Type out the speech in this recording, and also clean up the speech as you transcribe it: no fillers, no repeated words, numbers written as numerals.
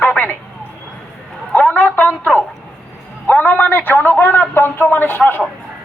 ডোমেনে। গণতন্ত্র, গণ মানে জনগণ আর তন্ত্র মানে শাসন।